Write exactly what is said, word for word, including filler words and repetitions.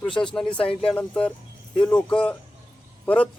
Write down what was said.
प्रशासनाने सांगितल्यानंतर हे लोक परत.